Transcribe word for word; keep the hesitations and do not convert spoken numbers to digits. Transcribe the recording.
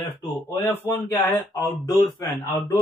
F two. O F one क्या है? Outdoor fan. Outdoor.